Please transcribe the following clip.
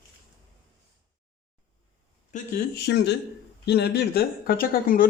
Peki şimdi yine bir de kaçak akım.